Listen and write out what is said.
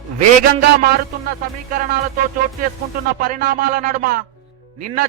వేగంగా మారుతున్న సమీకరణాలతో చోటు చేసుకుంటున్న పరిణామాల నడుమ నిన్న